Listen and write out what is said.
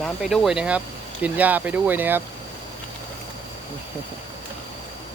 น้ำไปด้วยนะครับ กินหญ้าไปด้วยนะครับ